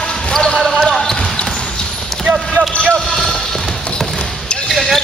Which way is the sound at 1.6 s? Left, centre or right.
Centre.